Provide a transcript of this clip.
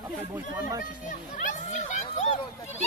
Après, bon, ils font un match, ils sont.